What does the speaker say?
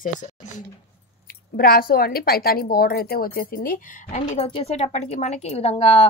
Brasso అండి, Paithani border అయితే వచ్చేసింది. అండ్ ఇది వచ్చేసేటప్పటికి మనకి ఈ విధంగా.